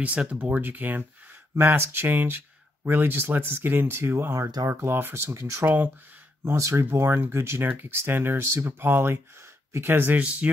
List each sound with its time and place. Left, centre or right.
0.0 s speech: right
4.4 s speech: right
4.6 s speech: right
10.2 s speech: right